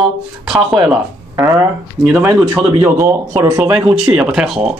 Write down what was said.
它坏了，而你的温度调的比较高，或者说温控器也不太好。